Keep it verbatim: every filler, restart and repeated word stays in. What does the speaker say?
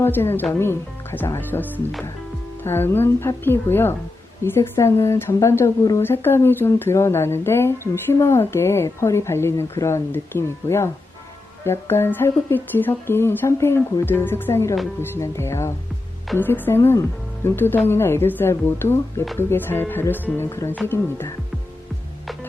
떨어지는 점이 가장 아쉬웠습니다. 다음은 파피고요. 이 색상은 전반적으로 색감이 좀 드러나는데 좀 쉬머하게 펄이 발리는 그런 느낌이고요. 약간 살구빛이 섞인 샴페인 골드 색상이라고 보시면 돼요. 이 색상은 눈두덩이나 애교살 모두 예쁘게 잘 바를 수 있는 그런 색입니다.